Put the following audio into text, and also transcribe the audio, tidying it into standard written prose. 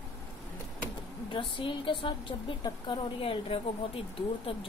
ड्रसील के साथ जब भी टक्कर हो रही है एल्ड्रेगो बहुत ही दूर तक।